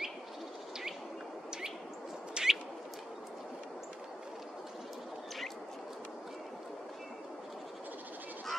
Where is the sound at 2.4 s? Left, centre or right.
Centre.